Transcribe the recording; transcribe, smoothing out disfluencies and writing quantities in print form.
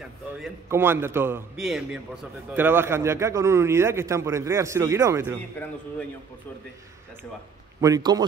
¿Todo bien? ¿Cómo anda todo? Bien, bien, por suerte todo. Trabajan de acá con una unidad que están por entregar 0 kilómetros. Sí, esperando su dueño, por suerte, ya se va. Bueno, ¿y cómo